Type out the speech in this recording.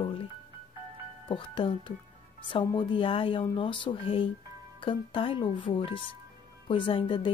Portanto, salmodiai ao nosso Rei, cantai louvores, pois ainda